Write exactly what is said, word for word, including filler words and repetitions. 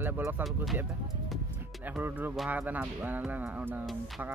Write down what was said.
ᱟᱞᱮ ᱵᱞᱚᱜ ᱥᱟᱵ ᱠᱩᱥᱤᱭᱟᱜ ᱯᱮ। ᱦᱩᱲᱩ ᱴᱩᱲᱩ ᱵᱚᱦᱟ ᱠᱟᱛᱮ ᱱᱟᱦᱟᱜ ᱚᱱᱟ ᱯᱷᱟᱸᱠᱟ।